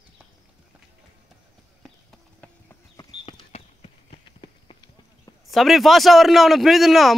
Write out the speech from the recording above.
சபரி ஃபாஸ்ட்டாக வரணும், அவனை மீதுன்னா.